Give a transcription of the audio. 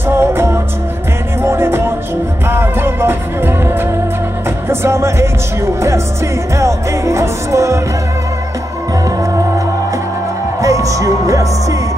Hold on to anyone that wants you. I will love you. 'Cause I'm a HUSTLE hustler. HUSTLE.